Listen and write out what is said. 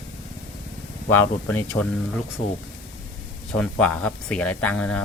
วาล์วหลุดไปในชนลูกสูบ ชนฝาครับเสียหลายตังค์เลยนะครับ